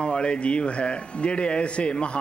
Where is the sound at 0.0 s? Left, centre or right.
Left.